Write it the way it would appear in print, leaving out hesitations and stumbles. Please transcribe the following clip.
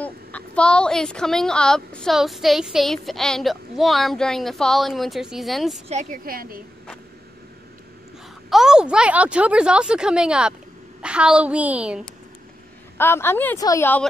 Fall is coming up, so stay safe and warm during the fall and winter seasons. Check your candy. Oh, right, October's also coming up. Halloween. I'm going to tell y'all what